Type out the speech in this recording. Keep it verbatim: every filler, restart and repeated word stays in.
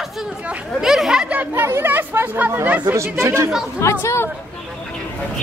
Bir H D P il eş başkanı ne şekilde gözaltına Açıl.